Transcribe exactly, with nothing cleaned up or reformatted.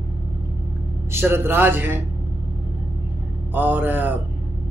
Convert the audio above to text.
शरद राज हैं और।